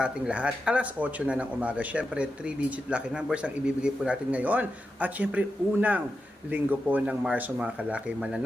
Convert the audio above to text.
Ating lahat. Alas 8 na ng umaga. Syempre, 3-digit lucky numbers ang ibibigay po natin ngayon. At syempre, unang linggo po ng Marso, mga kalaki.